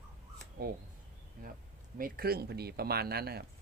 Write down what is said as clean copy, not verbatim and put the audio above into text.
โอ้นะครับเมตรครึ่งพอดีประมาณนั้นนะครับ